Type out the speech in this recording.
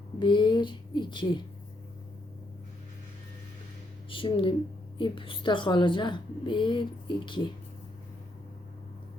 1 2. Şimdi ip üstte kalacak. 1 2.